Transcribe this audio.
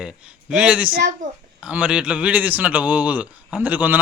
Video తీసి మరి ఇట్లా వీడియో తీస్తున్నట్లు పోకూడదు. అందరికి వందనాలు.